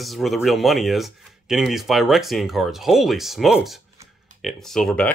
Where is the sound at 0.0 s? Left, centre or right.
Centre.